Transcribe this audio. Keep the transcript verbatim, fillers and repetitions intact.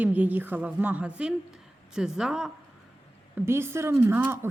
Я їхала в магазин, це за бісером на.